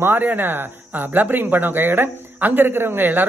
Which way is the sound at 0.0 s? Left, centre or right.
Right.